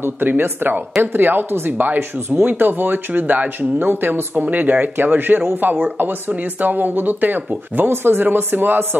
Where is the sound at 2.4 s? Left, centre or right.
Right.